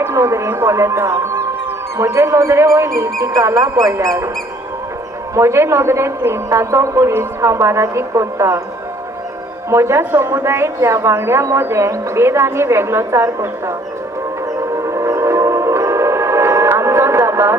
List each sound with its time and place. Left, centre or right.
0.0 s a man's voice: right
5.3 s a man's voice: right
9.7 s a man's voice: right
14.8 s train: right